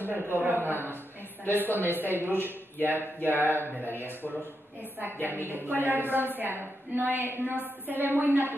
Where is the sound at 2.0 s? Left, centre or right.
Right.